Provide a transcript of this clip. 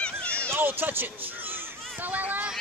Go, touch it. Go, Ella.